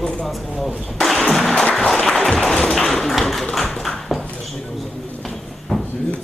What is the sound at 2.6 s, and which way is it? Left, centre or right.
Tap, centre.